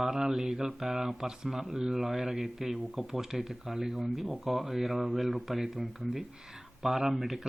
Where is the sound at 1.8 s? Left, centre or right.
Centre.